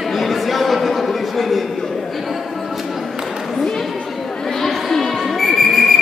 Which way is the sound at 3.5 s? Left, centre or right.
Centre.